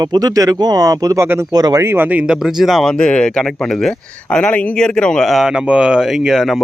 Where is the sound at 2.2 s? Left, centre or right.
Centre.